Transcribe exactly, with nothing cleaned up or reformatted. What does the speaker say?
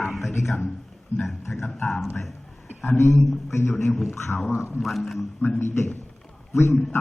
ามไปด้วยกันนะท่านก็ตามไป อันนี้ไปอยู่ในหุบเขาอ่ะวันหนึ่งมันมีเด็กวิ่ง